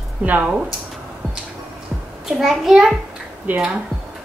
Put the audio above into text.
No. Temecula? Yeah.